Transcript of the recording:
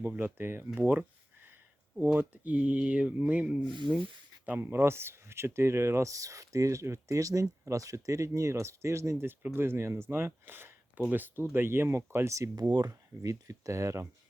Додати бор. От, і ми там раз в 4, раз в тиждень, раз в 4 дні, раз в тиждень, десь приблизно, я не знаю, по листу даємо кальцій бор від Вітера.